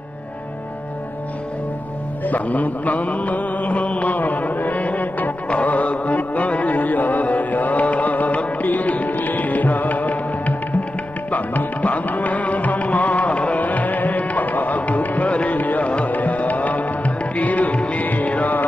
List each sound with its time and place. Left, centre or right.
2.2 s mantra: left
5.5 s music: left